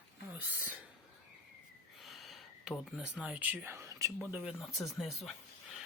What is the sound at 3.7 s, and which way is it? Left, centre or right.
Speech, right.